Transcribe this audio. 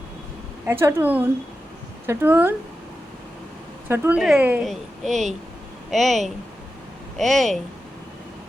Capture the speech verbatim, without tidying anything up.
এ ছোটুন, ছোটুন, ছোটুন রে। এই এই এই এই।